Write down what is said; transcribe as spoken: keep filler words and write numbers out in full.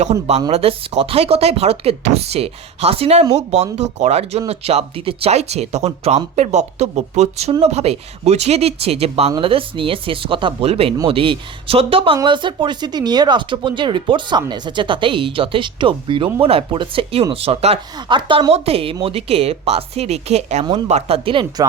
যখন বাংলাদেশ কথায় কথায় ভারতকে দুষছে, হাসিনার মুখ বন্ধ করার জন্য চাপ দিতে চাইছে, তখন ট্রাম্পের বক্তব্য প্রচ্ছন্নভাবে বুঝিয়ে দিচ্ছে যে বাংলাদেশ নিয়ে শেষ কথা বলবেন মোদি। সদ্য বাংলাদেশের পরিস্থিতি নিয়ে রাষ্ট্রপুঞ্জের রিপোর্ট সামনে এসেছে, তাতেই যথেষ্ট বিড়ম্বনায় পড়েছে ইউনূস সরকার। আর তার মধ্যে মোদিকে পাশে রেখে এমন বার্তা দিলেন ট্রাম্প।